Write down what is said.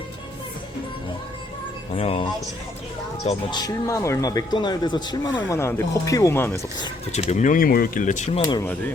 아니요. 일단 뭐 7만 얼마, 맥도날드에서 7만 얼마 나왔는데 커피 5만에서 도대체 몇 명이 모였길래 7만 얼마지?